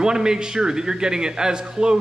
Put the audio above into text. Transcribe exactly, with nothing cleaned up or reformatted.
You wanna make sure that you're getting it as close